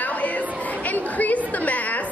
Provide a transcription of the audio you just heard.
Now is increase the mass.